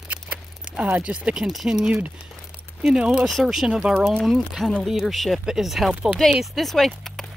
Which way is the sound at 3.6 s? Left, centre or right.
Centre.